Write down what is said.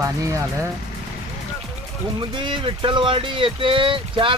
पाणी आलं. उमदी विठ्ठलवाडी येथे 4.